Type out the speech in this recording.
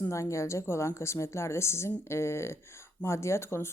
Gelecek olan kısmetler de sizin maddiyat konusunda.